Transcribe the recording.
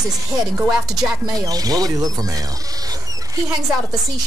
His head and go after Jack Mayo. Where would he look for Mayo? He hangs out at the seashore.